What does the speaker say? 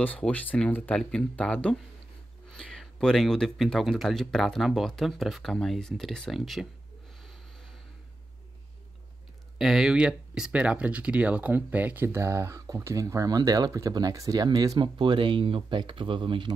Roxas, sem nenhum detalhe pintado. Porém, eu devo pintar algum detalhe de prata na bota, pra ficar mais interessante. Eu ia esperar pra adquirir ela com o pack que vem com a irmã dela, porque a boneca seria a mesma, porém o pack provavelmente não.